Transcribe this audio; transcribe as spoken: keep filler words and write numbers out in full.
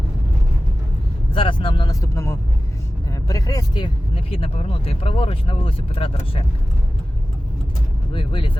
Зараз нам на наступному е, перехресті необхідно повернути праворуч на вулицю Петра Дорошенка. Ви- Виліз.